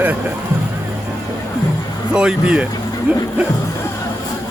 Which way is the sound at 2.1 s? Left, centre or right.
Centre.